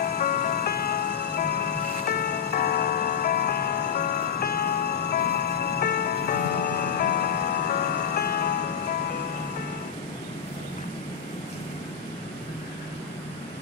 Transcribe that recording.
(no speech)